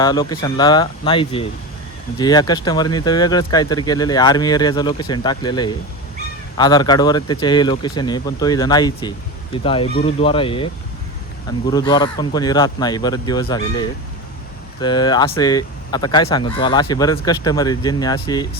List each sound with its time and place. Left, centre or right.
0.0 s speech: centre
11.7 s speech: centre